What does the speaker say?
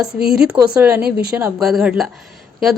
विहिरीत कोसळल्याने भीषण अपघात घडला. या.